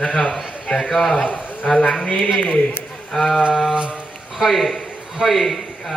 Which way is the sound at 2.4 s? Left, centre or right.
Left.